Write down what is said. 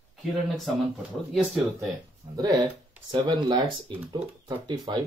ಕಿರಣ್ ಸಂಬಂಧಪಟ್ಟಿರೋದು ಎಷ್ಟಿರುತ್ತೆ ಅಂದ್ರೆ 7 lakhs into 35.